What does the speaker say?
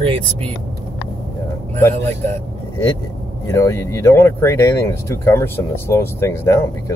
Create speed. Yeah, but I like that. You know, you don't want to create anything that's too cumbersome that slows things down, because